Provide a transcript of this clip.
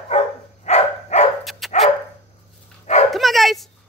Come on, guys.